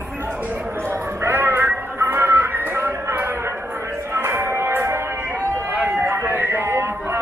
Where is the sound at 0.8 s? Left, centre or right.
Right.